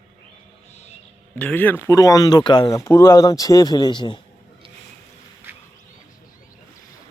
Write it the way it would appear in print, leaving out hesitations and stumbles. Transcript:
দেখেছেন পুরো অন্ধকার, পুরো একদম ছেয়ে ফেলেছে।